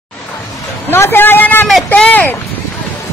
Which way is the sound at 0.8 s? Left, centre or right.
Left.